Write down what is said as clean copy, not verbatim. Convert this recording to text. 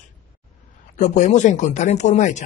Lo podemos encontrar en forma de